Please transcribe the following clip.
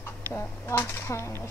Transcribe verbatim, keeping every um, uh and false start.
The last time.